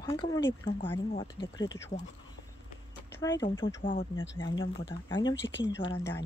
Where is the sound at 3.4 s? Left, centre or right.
Centre.